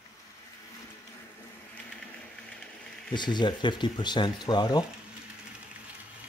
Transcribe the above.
This is at 50% throttle.